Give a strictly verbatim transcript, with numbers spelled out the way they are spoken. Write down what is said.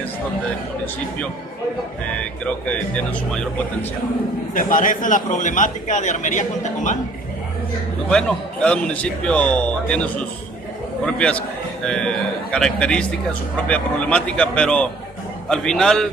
Es donde el municipio eh, creo que tiene su mayor potencial. ¿Se parece la problemática de Armería con Tecomán? Pues bueno, cada municipio tiene sus propias eh, características, su propia problemática, pero al final.